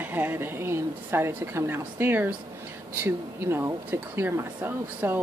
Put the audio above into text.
Ahead and decided to come downstairs to, you know, to clear myself. So.